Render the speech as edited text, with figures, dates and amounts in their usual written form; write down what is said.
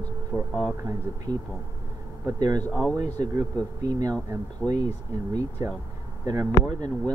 For all kinds of people. But there is always a group of female employees in retail that are more than willing.